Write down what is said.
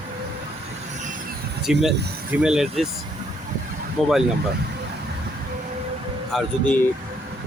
Gmail address, mobile number. আর যদি